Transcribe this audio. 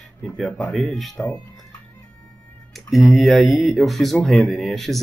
Limpei a parede e tal. E aí eu fiz um render em XL.